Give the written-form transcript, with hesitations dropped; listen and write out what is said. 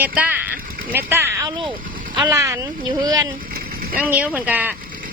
แม่ต้า แม่ต้าเอาลูกเอาหลานอยู่เฮือน นางมิวเพิ่นกะ